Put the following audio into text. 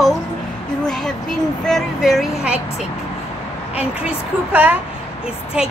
It would have been very, very hectic. And Chris Cooper is taking.